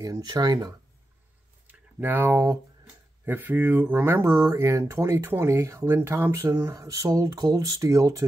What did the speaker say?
In China. Now, if you remember, in 2020, Lynn Thompson sold Cold Steel to